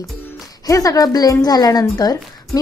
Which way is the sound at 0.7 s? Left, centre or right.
Left.